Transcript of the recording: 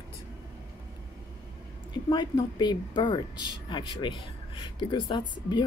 It might not be birch, actually, because that's